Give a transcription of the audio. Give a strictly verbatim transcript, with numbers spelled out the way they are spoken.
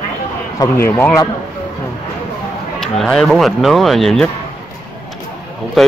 Không nhiều món lắm. Mình thấy bún thịt nướng là nhiều nhất. Hủ tiếu.